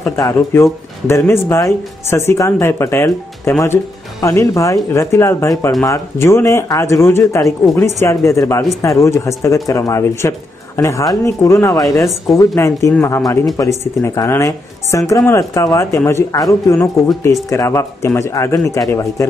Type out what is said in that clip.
ફરતા આરોપીઓ ધર્મેશભાઈ શશિકાંતભાઈ પટેલ તેમજ અનિલભાઈ રતિલાલભાઈ પરમાર, જેઓને આજ રોજ તારીખ 19/4/2022ના રોજ હસ્તગત કરવામાં આવેલ છે. અને હાલની corona virus COVID-19 મહામારીની પરિસ્થિતિને કારણે સંક્રમણ અટકાવવા તેમજ આરોપીઓનો કોવિડ ટેસ્ટ કરાવવા તેમજ આગળની કાર્યવાહી કરવા.